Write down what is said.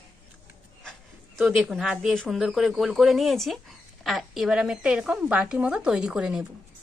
তো দেখুন, হাত দিয়ে সুন্দর করে গোল করে নিয়েছি। আর এবার আমি একটা এরকম বাটি মতো তৈরি করে নেব।